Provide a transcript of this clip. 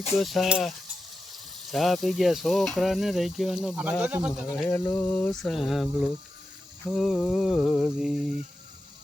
ગયો સા સા પી ગયા છોકરાને રહી ગયો એનો બાપ મારો હેલો સાંભળો હોજી.